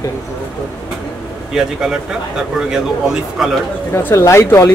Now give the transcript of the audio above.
পেঁয়াজি কালারটা, তারপরে গেল অলিভ কালার। এটা হচ্ছে লাইট অলিভ।